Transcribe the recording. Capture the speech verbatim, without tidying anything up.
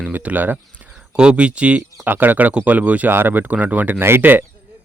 మిత్రులారా. కోపిచ్చి అక్కడక్కడ కుప్పలు పోసి ఆరబెట్టుకున్నటువంటి నైటే.